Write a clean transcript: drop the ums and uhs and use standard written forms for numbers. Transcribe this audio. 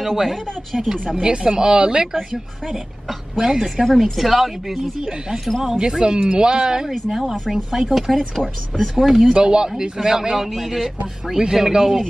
Away. What about checking something Get some liquor. As your credit? Well, Discover makes it Tell all your business. Easy and best of all, free. Get some wine. Discover is now offering FICO credit scores. The score used Go walk this mountain. I'm gonna need it. For free. We finna go.